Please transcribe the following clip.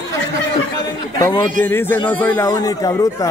Como quien dice, no soy la única bruta.